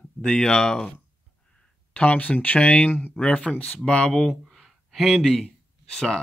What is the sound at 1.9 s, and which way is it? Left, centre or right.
Speech, left.